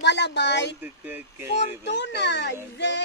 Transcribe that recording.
בעל הבית פורטונה. זה.